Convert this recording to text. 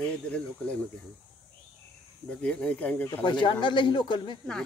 नहीं, इधर लोकल में के हैं। बाकी नहीं कहेंगे तो पहचान न लेही लोकल में? नहीं।